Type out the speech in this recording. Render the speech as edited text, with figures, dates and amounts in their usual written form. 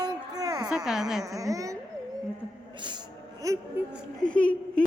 सकाळ जायचं घरी.